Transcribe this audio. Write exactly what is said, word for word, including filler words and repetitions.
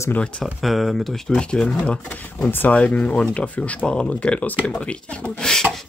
Mit euch, äh, mit euch durchgehen, ja, und zeigen und dafür sparen und Geld ausgeben. Richtig gut.